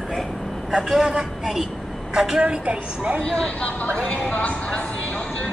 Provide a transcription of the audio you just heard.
で駆け上がったり駆け下りたりしないようにお願いいたします。